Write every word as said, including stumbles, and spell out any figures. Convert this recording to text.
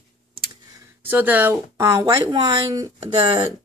So the uh, white wine, the